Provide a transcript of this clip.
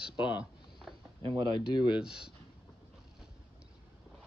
Spa. And what I do is